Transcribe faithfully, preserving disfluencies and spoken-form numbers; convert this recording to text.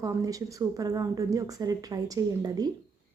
Combination సూపర్గా ఉంటుంది. ఒకసారి ట్రై చేయండి అది.